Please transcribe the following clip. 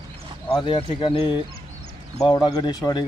आज या ठिकाणी बावडा गणेशवाडी.